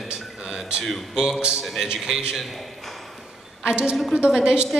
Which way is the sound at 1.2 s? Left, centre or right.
Centre.